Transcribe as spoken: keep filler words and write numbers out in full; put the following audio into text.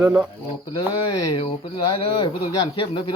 เนาะ โอ้ไปเลยโอ้ไปหลายเลยบ่ต้องย่านเข้มนะพี่.